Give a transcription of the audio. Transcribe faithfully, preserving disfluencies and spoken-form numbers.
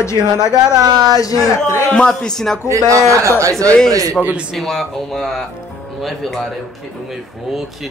De rã na garagem, uma piscina coberta, ah, não, aí três, bagulho assim. Ele tem uma, uma... Não é Velar, é o que? Um Evoque.